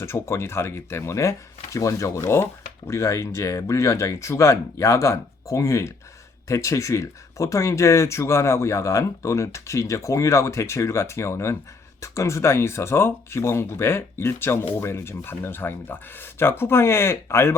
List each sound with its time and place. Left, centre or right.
0.0 s speech: left